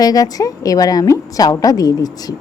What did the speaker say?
হয়ে গেছে, এবারে আমি চাউটা দিয়ে দিচ্ছি।